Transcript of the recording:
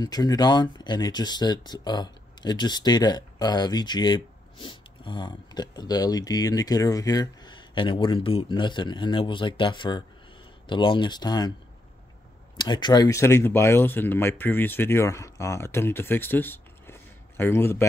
Turned it on, and it just said, it just stayed at VGA, the LED indicator over here, and it wouldn't boot, nothing. And it was like that for the longest time. I tried resetting the BIOS in my previous video, attempting to fix this. I removed the